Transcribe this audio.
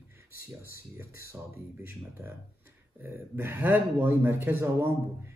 Siyasî, iqtisadî, bêjime te bi her wayî merkeza wan bû.